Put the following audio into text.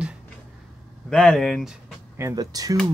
That end, and the two